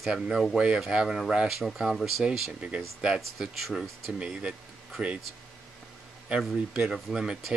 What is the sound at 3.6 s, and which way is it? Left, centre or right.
Speech, centre.